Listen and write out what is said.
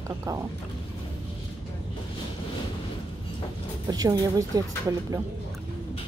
Какао. Причем я его с детства люблю.